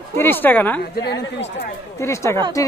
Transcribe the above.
30 টাকা না? যেটা এনেন 30 টাকা। 30 টাকা।